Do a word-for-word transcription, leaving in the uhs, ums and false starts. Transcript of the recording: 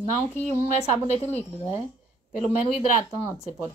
Não que um é sabonete líquido, né? Pelo menos hidratante você pode.